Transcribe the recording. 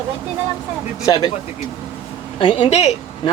70 na lang, sir. Seven. Ay, hindi.